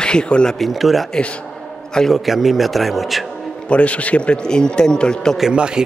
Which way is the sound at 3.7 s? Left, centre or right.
Left.